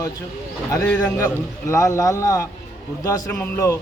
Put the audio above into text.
కావచ్చు, అదేవిధంగా లాల్నా వృద్ధాశ్రమంలో.